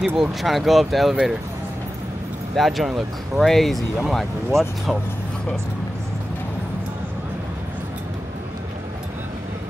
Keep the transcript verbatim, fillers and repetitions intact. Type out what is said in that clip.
People trying to go up the elevator. That joint looked crazy. I'm like, what the fuck?